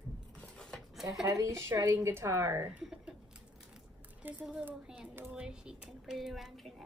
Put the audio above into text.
It's a heavy shredding guitar. There's a little handle where she can put it around her neck.